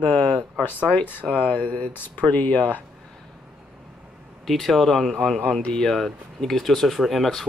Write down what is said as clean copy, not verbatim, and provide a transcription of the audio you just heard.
Our site, it's pretty detailed on the, you can just do a search for MX4